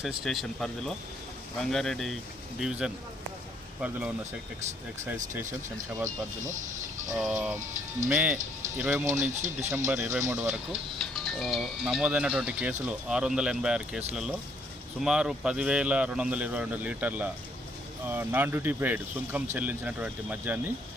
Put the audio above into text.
Excise station పరిధిలో, Rangareddy division పరిధిలో ఉన్న ఎక్సైజ్ స్టేషన్ శంషాబాద్ పరిధిలో మే 23 నుంచి డిసెంబర్ 23 వరకు నమోదైనటువంటి కేసులు 686 కేసులలో సుమారు 10,222 లీటర్ల non duty paid సుంకం చెల్లించినటువంటి మద్యాన్ని.